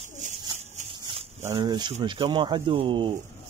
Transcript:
يعني شوف ايش كم واحد.